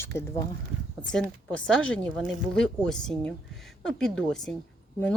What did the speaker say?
Два. Оце посаджені вони були осінню, ну, під осінь.